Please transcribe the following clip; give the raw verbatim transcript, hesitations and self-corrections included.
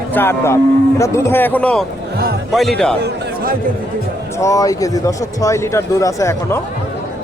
চার দাঁত। এটা দুধ হয় এখনো কয় লিটার? ছয় কেজি। দর্শক, ছয় লিটার দুধ আছে এখনো।